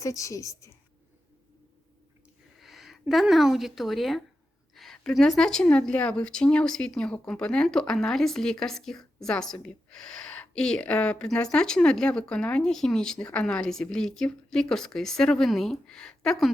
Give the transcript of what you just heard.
6. Дана аудиторія предназначена для вивчення освітнього компоненту аналіз лікарських засобів і предназначена для виконання хімічних аналізів ліків, лікарської сировини та